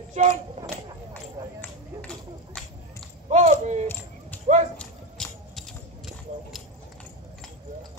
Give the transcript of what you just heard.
Attention. Forward. Rest.